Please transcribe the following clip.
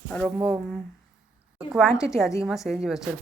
ரொம்ப குவான்டிட்டி அதிகமாக செஞ்சு வச்சுருப்போம்.